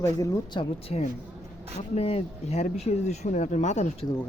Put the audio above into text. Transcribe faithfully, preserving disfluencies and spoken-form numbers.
ভাই যে লুচ্চা, বুঝছেন? আপনি হ্যার বিষয়ে যদি শুনেন, আপনার মাথা নষ্ট দেবো।